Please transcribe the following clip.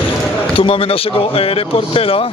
Tu mamy naszego reportera.